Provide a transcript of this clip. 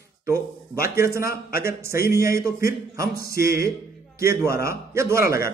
तो वाक्य रचना अगर सही नहीं आई तो फिर हम से, के द्वारा या द्वारा लगा।